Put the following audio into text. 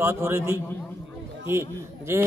बात हो रही थी कि ये।